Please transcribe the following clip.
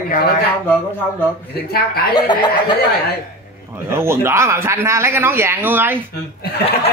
Sao không được, sao không được. Thì sao cãi đi, để lại đi. Trời ơi, quần đỏ màu xanh ha, lấy cái nón vàng luôn ơi.